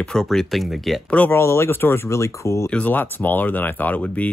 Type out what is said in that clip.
appropriate thing to get. But overall, the LEGO store is really cool. It was a lot smaller than I thought it would be.